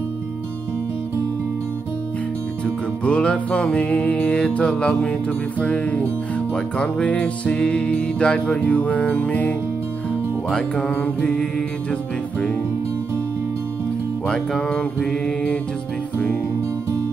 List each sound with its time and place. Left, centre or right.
3.1 s music: centre
8.5 s music: left
11.1 s music: centre
14.2 s music: centre